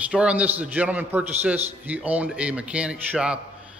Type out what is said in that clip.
Story on this is a gentleman purchased this. He owned a mechanic shop.